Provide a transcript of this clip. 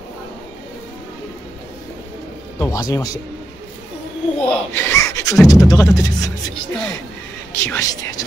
どうも、はじめまして。すいません、ちょっと動画撮っててすいません。来ましたよ。ちょっ